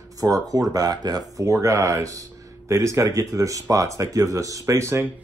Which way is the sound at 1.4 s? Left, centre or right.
Right.